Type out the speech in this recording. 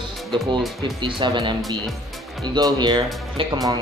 The whole 57 MB. You go here, click Among